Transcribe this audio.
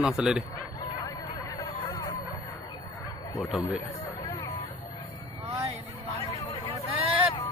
Nang sele deh. Bodoh, Mbak.